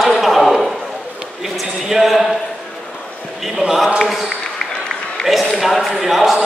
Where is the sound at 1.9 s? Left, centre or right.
Centre.